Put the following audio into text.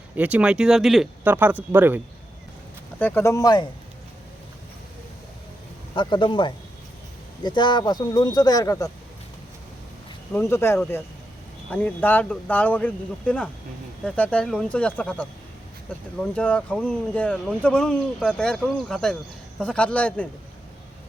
याची माहिती जर दिली तर फार बरे होईल. आता हे कदंब आहे, हा कदंब आहे, याच्यापासून लोणचं तयार करतात. लोणचं तयार होते यात. आणि डाळ डाळ वगैरे दुखते ना, तर त्या लोणचं जास्त खातात. तर ते लोणचं खाऊन, म्हणजे लोणचं बनवून तयार करून खाता येतं, तसं खाता येत नाही ते.